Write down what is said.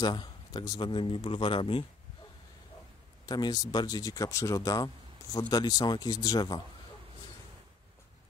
Za tak zwanymi bulwarami. Tam jest bardziej dzika przyroda. W oddali są jakieś drzewa.